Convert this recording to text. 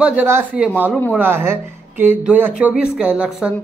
ज़रा से ये मालूम हो रहा है कि 2024 का इलेक्शन।